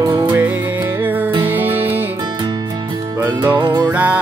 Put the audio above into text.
Weary, but Lord, I